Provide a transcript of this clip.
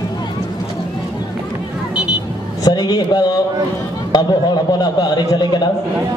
सरीगी अब हॉल हपना का अरिचली कना।